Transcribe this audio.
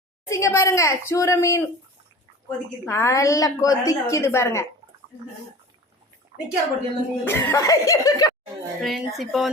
இங்க பாருங்க, சூர மீன் நல்லா கொதிக்குது பாருங்க. ஃப்ரெண்ட்ஸ், இப்போ.